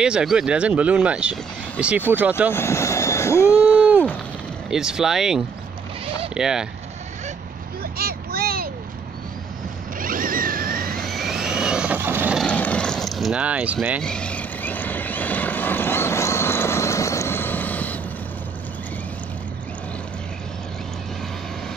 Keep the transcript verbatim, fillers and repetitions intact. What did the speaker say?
Are good, it doesn't balloon much. You see full throttle? Woo! It's flying. Yeah. You add wing. Nice, man.